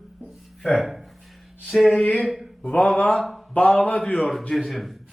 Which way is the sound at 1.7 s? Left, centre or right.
Centre.